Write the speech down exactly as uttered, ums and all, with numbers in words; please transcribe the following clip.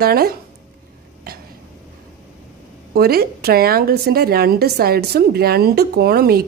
എന്താണ്? ഒരു ട്രയാങ്കിൾസിന്റെ രണ്ട് സൈഡ്സും രണ്ട് കോണും.